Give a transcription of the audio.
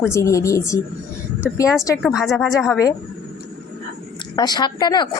কুচি দিয়ে দিয়েছি। তো পেঁয়াজটা একটু ভাজা ভাজা হবে। আর শাকটা না।